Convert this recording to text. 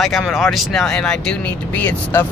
Like I'm an artist now, and I do need to be a